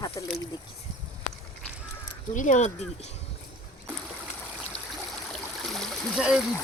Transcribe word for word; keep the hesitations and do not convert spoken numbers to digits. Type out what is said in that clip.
হাতে লেগে দেখিস তুলি আমার দিবি।